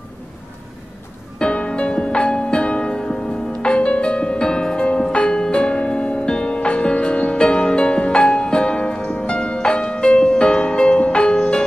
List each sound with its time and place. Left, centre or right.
1.4 s music: left